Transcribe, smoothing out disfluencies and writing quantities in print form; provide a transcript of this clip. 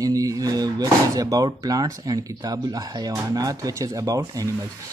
Which is about plants, and Kitab al-Hayawanat, which is about animals.